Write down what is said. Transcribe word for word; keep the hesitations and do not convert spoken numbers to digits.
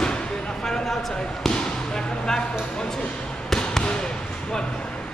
Good. Now fight on the outside. Back on the back foot. One, two. Good. One.